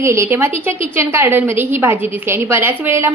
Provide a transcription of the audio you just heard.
गेले तेव्हा तिच्या किचन गार्डनमध्ये ही भाजी दिसली आणि बऱ्याच वेळेला.